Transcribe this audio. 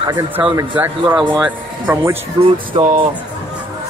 I can tell them exactly what I want from which food stall.